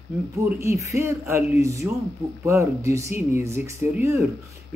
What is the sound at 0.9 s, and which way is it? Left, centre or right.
Speech, centre.